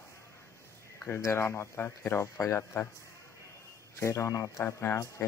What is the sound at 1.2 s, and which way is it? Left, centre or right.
Speech, left.